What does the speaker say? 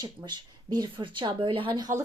Çıkmış. Bir fırça böyle hani halı.